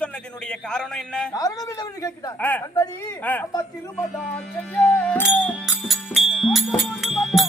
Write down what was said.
சொன்னதினுடைய காரணம் என்ன? காரணம் என்னவென்று கேட்கிறார். கண்மணி, அம்மா திருமணம் செய்ய.